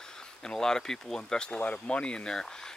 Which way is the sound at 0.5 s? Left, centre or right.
Centre.